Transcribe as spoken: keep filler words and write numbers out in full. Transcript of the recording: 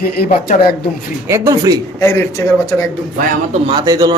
এই বাচ্চাটা একদম ফ্রি। একদম ফ্রি। এই রেড চেকার বাচ্চাটা একদম। ভাই, আমার তো মাথায় দল।